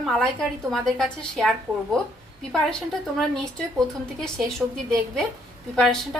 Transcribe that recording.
মালাইকারি তোমাদের কাছে শেয়ার করব। প্রিপারেশনটা তোমরা নিশ্চয়ই প্রথম থেকে শেষ অবধি দেখবে, প্রিপারেশনটা।